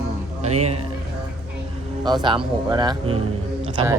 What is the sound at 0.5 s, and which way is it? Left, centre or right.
Speech, right.